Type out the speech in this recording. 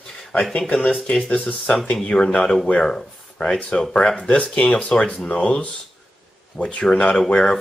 I think in this case, this is something you're not aware of, right? So perhaps this King of Swords knows what you're not aware of.